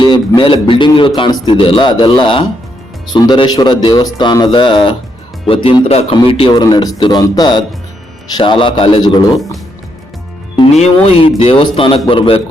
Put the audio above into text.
ಮೇಲೆ ಬಿಲ್ಡಿಂಗ್ಗಳು ಕಾಣಿಸ್ತಿದೆಯಲ್ಲ, ಅದೆಲ್ಲ ಸುಂದರೇಶ್ವರ ದೇವಸ್ಥಾನದ ವತಿಯಿಂದ ಕಮಿಟಿಯವರು ನಡೆಸ್ತಿರುವಂತ ಶಾಲಾ ಕಾಲೇಜುಗಳು. ನೀವು ಈ ದೇವಸ್ಥಾನಕ್ಕೆ ಬರಬೇಕು.